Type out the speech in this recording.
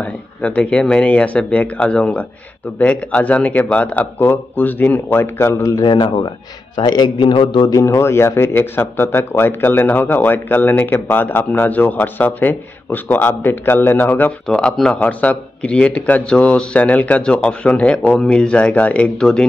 है। तो देखिए मैंने यहाँ से बैक आ जाऊँगा। तो बैक आ जाने के बाद आपको कुछ दिन वेट कर लेना होगा, चाहे एक दिन हो, 2 दिन हो या फिर एक सप्ताह तक वेट कर लेना होगा। वेट कर लेने के बाद अपना जो व्हाट्सअप है उसको अपडेट कर लेना होगा। तो अपना व्हाट्सअप क्रिएट का जो चैनल का जो ऑप्शन है वो मिल जाएगा 1-2 दिन।